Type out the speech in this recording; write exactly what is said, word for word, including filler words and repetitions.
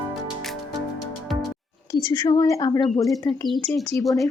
কিছু সময় আমরা বলে থাকি যে জীবনের।